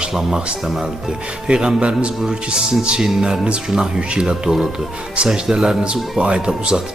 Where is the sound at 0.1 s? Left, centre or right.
Centre.